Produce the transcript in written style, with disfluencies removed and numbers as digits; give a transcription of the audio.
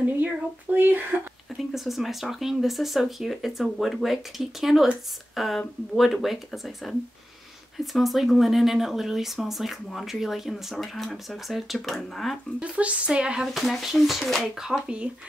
New Year, hopefully. I think this was in my stocking. This is so cute. It's a Woodwick tea candle. It's a woodwick, as I said. It smells like linen and it literally smells like laundry, like in the summertime. I'm so excited to burn that. Just let's say I have a connection to a coffee.